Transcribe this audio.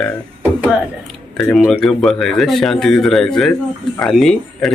बरं. त्याच्यामुळे गप बसायचं, शांततेत राहायचं आणि.